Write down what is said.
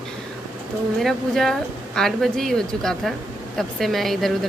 तो मेरा पूजा 8 बजे ही हो चुका था, तब से मैं इधर उधर।